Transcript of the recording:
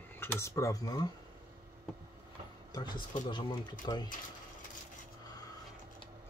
Czy jest sprawna. Tak się składa, że mam tutaj